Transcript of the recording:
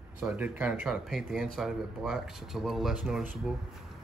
So I did kind of try to paint the inside of it black so it's a little less noticeable.